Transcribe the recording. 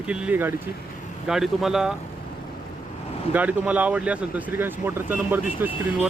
केलेली आहे गाडीची. गाडी तुम्हाला आवडली असेल तर श्री गणेश मोटरचा नंबर दिसतो स्क्रीनवर.